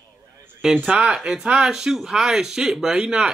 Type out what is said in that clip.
And Ty shoot high as shit, bro. He not.